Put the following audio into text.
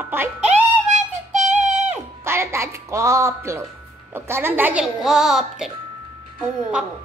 Papai. Eu quero andar de helicóptero. Eu quero andar de helicóptero.